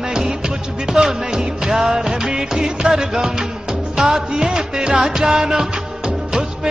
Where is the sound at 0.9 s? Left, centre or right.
Centre.